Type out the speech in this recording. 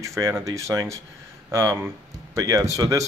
Fan of these things. But yeah, so this